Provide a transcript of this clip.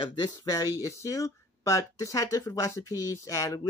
of this very issue, but this had different recipes and